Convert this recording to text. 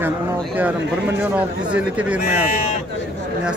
16,5, 1 million 650 ga bermayapti.